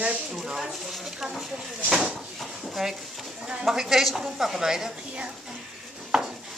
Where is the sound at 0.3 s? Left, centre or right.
Centre.